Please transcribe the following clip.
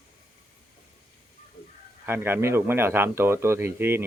ผ่านการมีลูกมาแล้วสามตัว ตัวที่สี่นี่